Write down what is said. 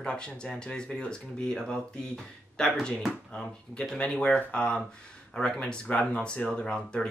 Productions, and today's video is going to be about the Diaper Genie. You can get them anywhere. I recommend just grabbing them on sale. They're around 30